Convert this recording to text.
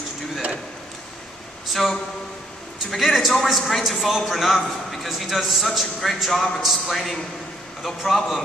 To do that. So, to begin, it's always great to follow Pranav because he does such a great job explaining the problem.